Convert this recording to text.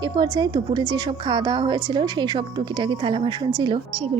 এ পর্যায়ে দুপুরে যেসব খাওয়া দাওয়া হয়েছিল সেই সব টুকিটাকি থালা বাসন ছিল, সেগুলো।